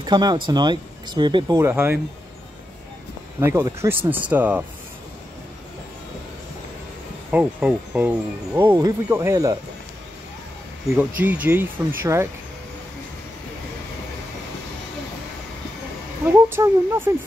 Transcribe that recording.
Come out tonight because we were a bit bored at home, and they got the Christmas stuff. Ho ho ho! Oh, who've we got here? Look, we got Gigi from Shrek. I won't tell you nothing.